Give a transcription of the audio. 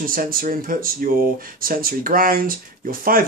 Sensor inputs, your sensory ground, your 5